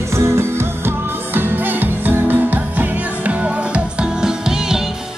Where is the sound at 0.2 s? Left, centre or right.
Right.